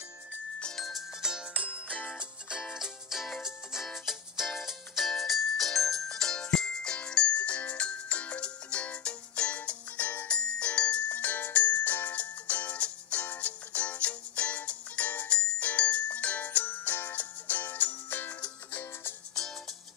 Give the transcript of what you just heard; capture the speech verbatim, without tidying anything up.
(no speech)